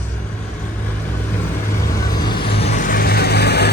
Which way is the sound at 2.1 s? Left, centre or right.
Centre.